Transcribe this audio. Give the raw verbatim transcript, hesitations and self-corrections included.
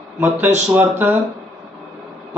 మత్తయి సువార్త.